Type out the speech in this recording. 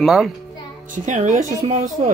Mom? She can't really. She's small as fuck.